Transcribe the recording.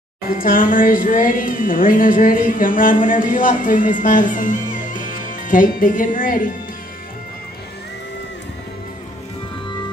The timer is ready. The arena's ready. Come ride whenever you like to, Miss Madison. Kate, be getting ready.